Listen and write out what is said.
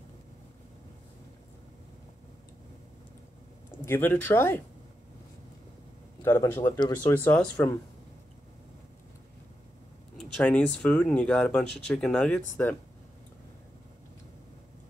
Give it a try. Got a bunch of leftover soy sauce from Chinese food, and you got a bunch of chicken nuggets that